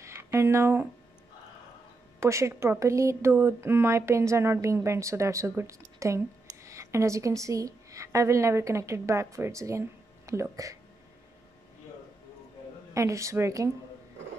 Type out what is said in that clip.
And now push it properly, though my pins are not being bent, so that's a good thing. And as you can see, I will never connect it backwards again. Look, and it's working.